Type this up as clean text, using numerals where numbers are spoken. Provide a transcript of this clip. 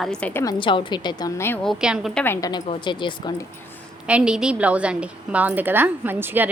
సారీస్ అయితే మంచి అవుట్ఫిట్ అయితే ఉన్నాయి. ఓకే అనుకుంటే వెంటనే పర్చేజ్ చేసుకోండి. అండ్ ఇది బ్లౌజ్ అండి, బాగుంది కదా మంచిగా.